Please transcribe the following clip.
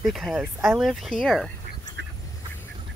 Because I live here.